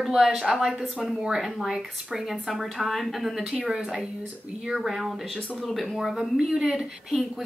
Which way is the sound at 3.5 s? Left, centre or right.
Centre.